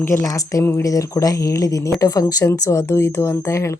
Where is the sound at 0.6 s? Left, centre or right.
Left.